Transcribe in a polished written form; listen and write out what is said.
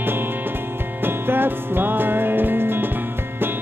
But that's life.